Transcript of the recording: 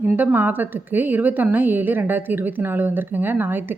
இந்த மாதத்துக்கு 21/7/2024 வந்திருக்குங்க. ஞாயிற்று.